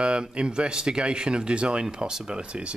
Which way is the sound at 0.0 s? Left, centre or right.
Right.